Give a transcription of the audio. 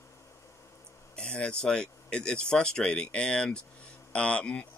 And it's like, it's frustrating. And